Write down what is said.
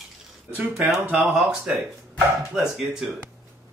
2-pound tomahawk steak. Let's get to it.